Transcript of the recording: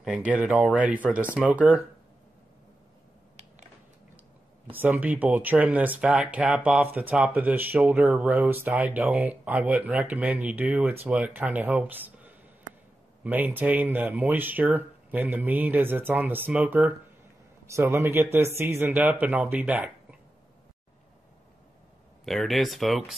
And get it all ready for the smoker. Some people trim this fat cap off the top of this shoulder roast. I don't. I wouldn't recommend you do. It's what kind of helps maintain the moisture in the meat as it's on the smoker. So let me get this seasoned up and I'll be back. There it is, folks.